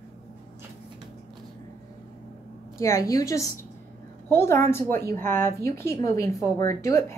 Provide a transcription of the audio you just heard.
Yeah, you just hold on to what you have. You keep moving forward. Do it.